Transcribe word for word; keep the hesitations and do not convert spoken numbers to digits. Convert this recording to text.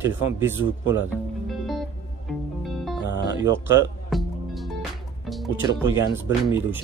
Telefon без звук bo'ladi. U yoqqa o'chirib qo'yganingiz bilinmaydi o'sha.